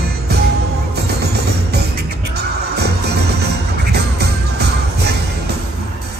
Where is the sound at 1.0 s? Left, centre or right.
Right.